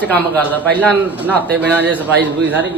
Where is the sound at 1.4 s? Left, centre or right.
Right.